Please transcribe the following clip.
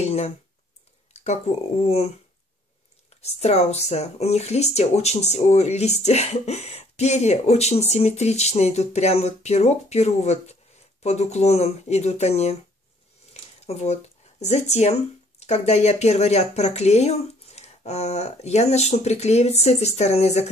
Как у страуса. У них листья очень, листья, перья очень симметрично идут, прям вот перо к перу, вот под уклоном идут они. Вот. Затем, когда я первый ряд проклею, я начну приклеивать с этой стороны.